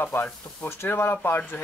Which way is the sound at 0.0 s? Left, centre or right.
Left.